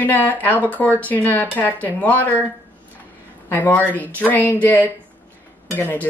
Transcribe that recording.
Tuna, albacore tuna packed in water. I've already drained it. I'm going to